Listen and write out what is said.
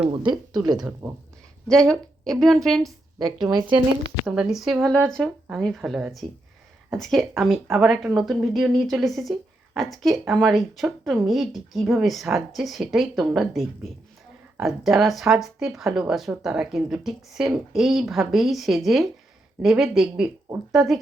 মধ্যে তুলে ধরবো। যাই হোক, everyone friends, back to my channel. তোমরা নিশ্চয়ই ভালো আছো, আমি ভালো আছি। আজকে আমি আবার একটা নতুন ভিডিও নিয়ে চলে এসেছি। আজকে আমার এই ছোট্ট মেয়েটি কীভাবে সাজছে সেটাই তোমরা দেখবে। আর যারা সাজতে ভালোবাসো তারা কিন্তু ঠিক সেম এইভাবেই সেজে নেবে, দেখবে অত্যাধিক।